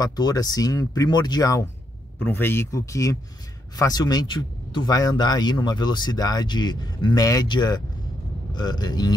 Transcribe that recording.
Fator assim primordial para um veículo que facilmente tu vai andar aí numa velocidade média em